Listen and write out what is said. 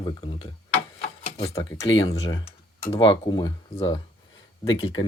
Виконати. Ось так. І клієнт вже два акуми за декілька.